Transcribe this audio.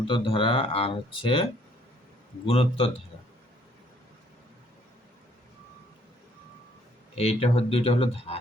ধারা আর হচ্ছে গুণোত্তর ধারা, এইটা দুইটা হলো ধারা।